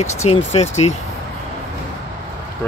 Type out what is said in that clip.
1650.